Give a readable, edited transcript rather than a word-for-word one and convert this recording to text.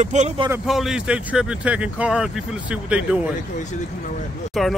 Pull up on the police, they tripping, taking cars. We finna see what they doing. Starting.